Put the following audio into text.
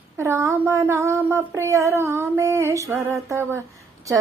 ರಾಮನಾಮ ಪ್ರಿಯ ರಾಮೇಶ್ವರ ತವ.